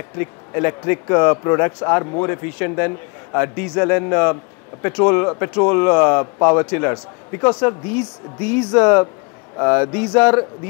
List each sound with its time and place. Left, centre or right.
0.2 s a man's voice: left